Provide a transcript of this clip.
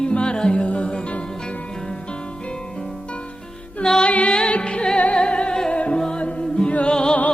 말아요. 나에게만요.